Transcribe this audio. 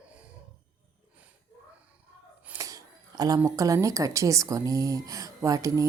అలా ముక్కలన్నీ కట్ చేసుకొని వాటిని.